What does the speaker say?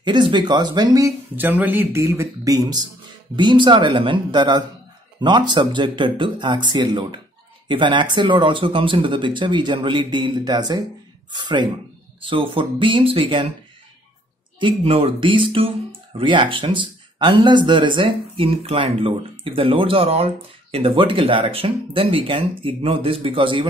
It is because when we generally deal with beams, beams are elements that are not subjected to axial load. If an axial load also comes into the picture, we generally deal it as a frame. So for beams, we can ignore these two reactions unless there is an inclined load. If the loads are all in the vertical direction, then we can ignore this because even